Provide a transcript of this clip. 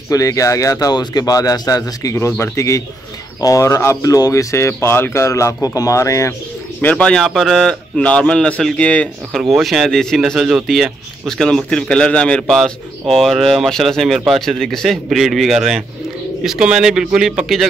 को लेके आ गया था और उसके बाद ऐसा ऐसा इसकी ग्रोथ बढ़ती गई और अब लोग इसे पाल कर लाखों कमा रहे हैं। मेरे पास यहाँ पर नॉर्मल नस्ल के ख़रगोश हैं, देसी नस्ल जो होती है उसके अंदर मुख्तलिफ कलर्स हैं मेरे पास और माशाल्लाह से मेरे पास अच्छे तरीके से ब्रीड भी कर रहे हैं। इसको मैंने बिल्कुल ही पक्की जगह।